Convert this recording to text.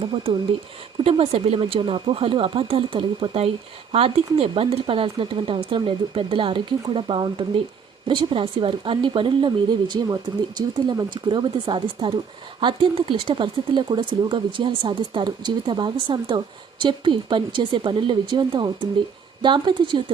ఉండబోతుంది. కుటుంబ సభ్యుల మధ్య ఉన్న అపోహలు, అబద్ధాలు తొలగిపోతాయి. ఆర్థికంగా ఇబ్బందులు పడాల్సినటువంటి అవసరం లేదు. పెద్దల ఆరోగ్యం కూడా బాగుంటుంది. వృషభ రాశి వారు అన్ని పనుల్లో మీరే విజయం అవుతుంది. జీవితంలో మంచి పురోగతి సాధిస్తారు. అత్యంత క్లిష్ట పరిస్థితుల్లో కూడా సులువుగా విజయాలు సాధిస్తారు. జీవిత భాగస్వామితో చెప్పి పని చేసే పనుల్లో విజయవంతం అవుతుంది. దాంపత్య జీవితం.